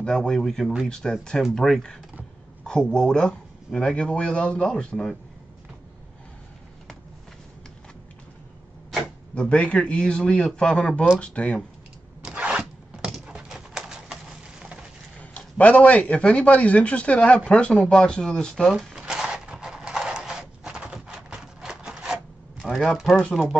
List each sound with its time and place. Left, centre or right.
0.1 s speech: centre
9.3 s speech: left
12.4 s zipper: centre
13.3 s pigeon: centre
14.6 s a sound: centre
15.1 s a man's voice: left
18.9 s a sound: centre
22.6 s a sound: centre
23.3 s speech: centre